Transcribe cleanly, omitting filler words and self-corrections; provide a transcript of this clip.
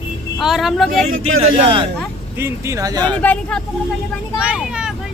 और हम लोग एक 3-3 हजार, 3-3 हजार। बहनी, बहनी का हाथ पकड़ो पहले, बहनी का है।